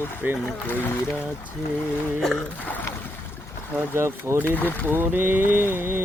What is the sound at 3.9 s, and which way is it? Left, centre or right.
Speech, right.